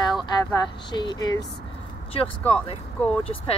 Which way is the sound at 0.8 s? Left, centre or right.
Centre.